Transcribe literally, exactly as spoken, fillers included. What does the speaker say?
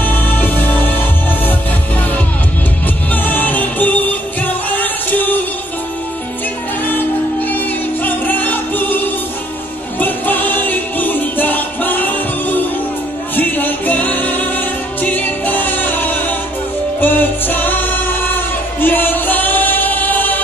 Kemanapun kau acuh, cinta kau rapuh, berpaling pun tak mampu hilangkan cinta. Percayalah.